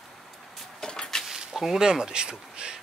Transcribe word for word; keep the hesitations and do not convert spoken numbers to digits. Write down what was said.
このぐらいまでしとくんですよ。